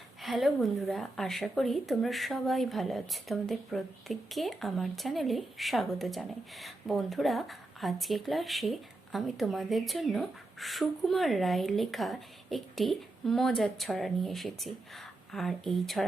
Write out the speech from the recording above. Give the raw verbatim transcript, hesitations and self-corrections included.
Hello বন্ধুরা, আশা করি তোমরা সবাই ভালো আছো। তোমাদের প্রত্যেককে আমার চ্যানেলে স্বাগত জানাই। বন্ধুরা, আজকে ক্লাসে আমি তোমাদের জন্য সুকুমার রায়ের লেখা একটি মজার ছড়া নিয়ে এসেছি। আর এই ছড়া।